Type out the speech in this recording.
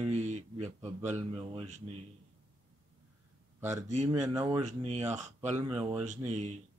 وي بیا په بل مې وژني، پردي مې نه وژني یا خپل مې وژني.